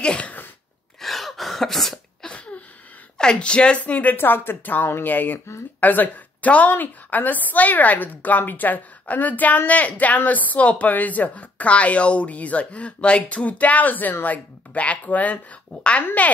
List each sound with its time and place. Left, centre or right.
0.0 s sneeze: centre
1.0 s cough: centre
2.2 s a sound: left
3.2 s a woman's voice: centre